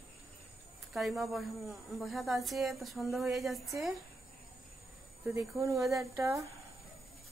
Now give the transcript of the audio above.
কালিমা বসাতে আছে, তো সন্ধ্যা হয়ে যাচ্ছে। তো দেখুন ওয়েদারটা।